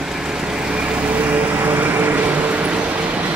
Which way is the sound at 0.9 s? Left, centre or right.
Right.